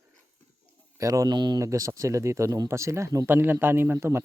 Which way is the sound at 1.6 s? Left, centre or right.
Right.